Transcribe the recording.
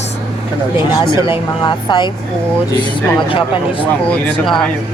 Then naa sila yung mga Thai foods, mga Japanese foods nga.